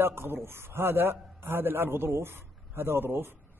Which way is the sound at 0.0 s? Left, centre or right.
Right.